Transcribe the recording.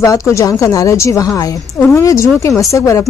बात को जानकर नारद जी वहां आए। उन्होंने ध्रुव के मस्तक पर।